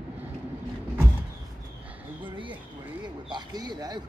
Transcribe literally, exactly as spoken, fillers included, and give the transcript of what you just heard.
And we're here, we're here, we're back here now.